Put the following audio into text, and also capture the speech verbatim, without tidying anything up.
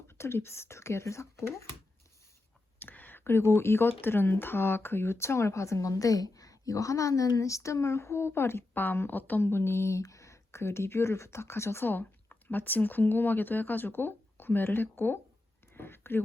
Soft Lips 두 개를 샀고, 그리고 이것들은 다 그 요청을 받은 건데 이거 하나는 시드물 호호바 립밤 어떤 분이 그 리뷰를 부탁하셔서 마침 궁금하기도 해가지고 구매를 했고, 그리고.